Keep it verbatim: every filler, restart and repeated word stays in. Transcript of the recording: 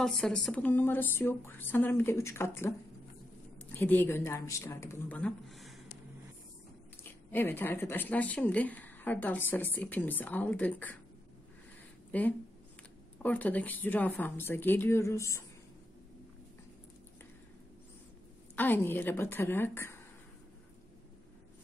Sarısı, bunun numarası yok. Sanırım bir de üç katlı hediye göndermişlerdi bunu bana. Evet arkadaşlar, şimdi hardal sarısı ipimizi aldık ve ortadaki zürafamıza geliyoruz. Aynı yere batarak.